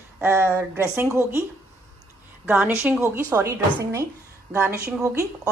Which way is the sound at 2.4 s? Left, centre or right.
Centre.